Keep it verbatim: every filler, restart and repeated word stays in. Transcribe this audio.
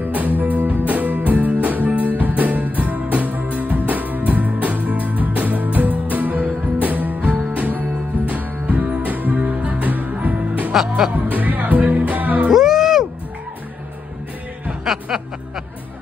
Woo!